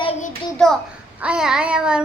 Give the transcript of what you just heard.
લાગી હતી તો અહીંયા.